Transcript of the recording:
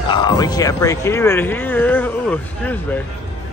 Oh, we can't break even here. Oh, excuse me.